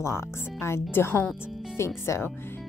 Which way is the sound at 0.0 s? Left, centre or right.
Left.